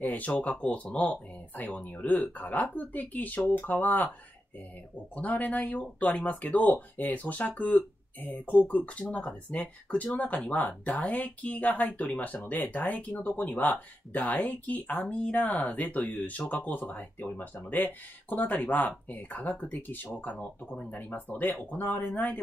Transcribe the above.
消化酵素の作用による化学的消化は、行われないよとありますけど、咀嚼、口腔、口の中ですね。口の中には唾液が入っておりましたので、唾液のとこには唾液アミラーゼという消化酵素が入っておりましたので、このあたりは、化学的消化のところになりますので、行われないで